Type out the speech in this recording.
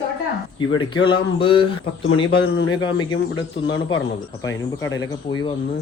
ഇവിടേക്കുള്ള അമ്പ് 10 മണി 11 മണിയൊക്കെ ആകുമ്പോഴേക്കും ഇവിടെ എത്തുന്നാണ് പറഞ്ഞത്. അപ്പൊ അതിന് മുമ്പ് കടയിലൊക്കെ പോയി വന്ന്.